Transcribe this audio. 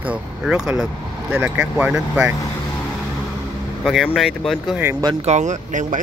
Thường rất là lực. Đây là cát quay nết vàng. Và ngày hôm nay thì bên cửa hàng bên con á, đang bán.